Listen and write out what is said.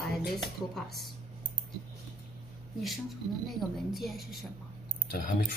By these two parts. 你生成的那个文件是什么？这还没出。